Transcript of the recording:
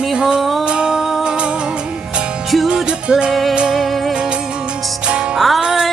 Me home to the place I